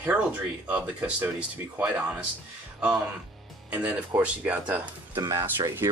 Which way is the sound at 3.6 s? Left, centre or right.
Centre.